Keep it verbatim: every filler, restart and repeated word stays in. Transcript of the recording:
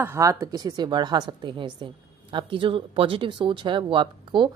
हाथ किसी से बढ़ा सकते हैं इस दिन। आपकी जो पॉजिटिव सोच है वो आपको।